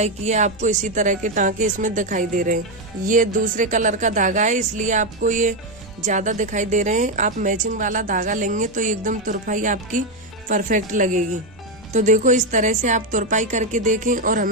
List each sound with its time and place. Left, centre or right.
0.0 s a woman's voice: right